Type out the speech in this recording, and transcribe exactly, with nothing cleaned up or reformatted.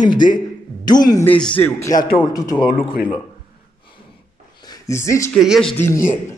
De Dumnezeu, Creatorul tuturor lucrurilor. Zici că ești din El.